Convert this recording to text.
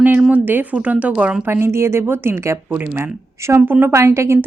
এর মধ্যে ফুটন্ত গরম পানি দিয়ে দেব 3 কাপ পরিমাণ। সম্পূর্ণ পানিটা কিন্তু